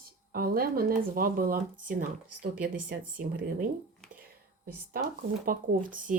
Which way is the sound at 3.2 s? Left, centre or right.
Right.